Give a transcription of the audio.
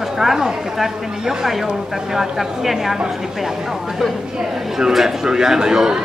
Koska anoppi tarvitsi, niin joka joulu tarvitsi laittaa pieni annos lipeäkalaa. Se oli aina joulu.